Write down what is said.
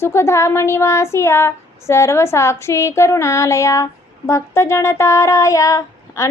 Sukhdham निवासिया सर्वसाक्षी करुणालया भक्तजनताराया.